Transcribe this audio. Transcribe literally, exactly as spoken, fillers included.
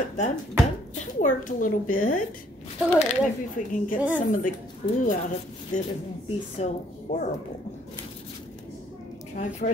That, that, that worked a little bit. Maybe if we can get some of the glue out of it, it won't be so horrible. Try for